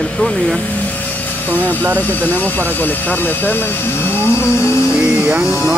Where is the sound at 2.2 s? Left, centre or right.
Left.